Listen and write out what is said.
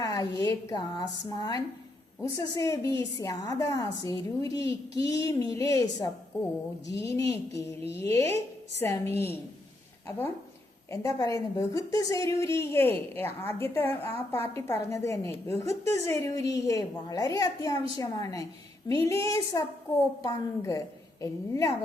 एक आसमान उससे भी ज़्यादा ज़रूरी की मिले सबको जीने के लिए ज़मीन. അപ്പം എന്താ പറയുന്നത്? ബഹുത്ത് ജരൂരി ഹേ, ആദ്യത്തെ ആ പാർട്ടി പറഞ്ഞത് തന്നെ ബഹുത്ത് ജരൂരി ഹേ, വളരെ അത്യാവശ്യമാണ്. മിലേ സബ്കോ പങ്ക്, എല്ലാവർക്കും.